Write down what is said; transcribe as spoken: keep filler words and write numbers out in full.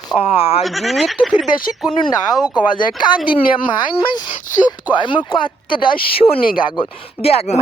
আজ তো ফির বেশি কোনো নাও কওয়া যায়। কান্দি নে মাইন মাইন, চুপ কর, মোর কথাটা শুনে গাগো দেখ।